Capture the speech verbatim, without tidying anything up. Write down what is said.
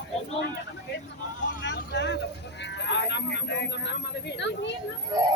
นำนำนำน้ำมาเลยพี่ น้องพีทน้องพีท